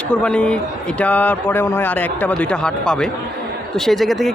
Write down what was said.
কোরবানি এটার পরে মনে হয় আর একটা বা দুইটা হাট পাবে। তো সেই জায়গা থেকে।